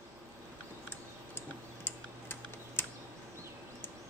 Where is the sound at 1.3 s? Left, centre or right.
Left.